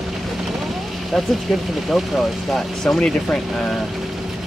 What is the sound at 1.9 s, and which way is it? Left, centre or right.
Speech, centre.